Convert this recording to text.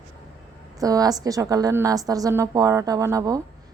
তো আজকে সকালের নাস্তার জন্য পরোটা বানাবো।